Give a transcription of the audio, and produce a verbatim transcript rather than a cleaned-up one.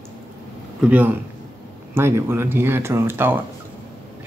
ဘယ်ပြောမိုက်တယ်ပေါ့နော်။ဒီကတော်တော်တောက်။